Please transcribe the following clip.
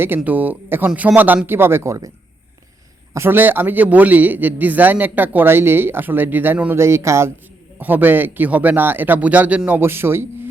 কিন্তু এখন সমাধান কিভাবে করবেন? আসলে আমি যে বলি যে ডিজাইন একটা করাইলেই আসলে ডিজাইন অনুযায়ী কাজ হবে কি হবে না, এটা বোঝার জন্য অবশ্যই।